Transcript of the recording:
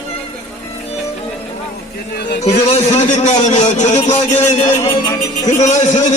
Kızılay simit ikram ediyor. Çocuklar gelin. Kızılay simit.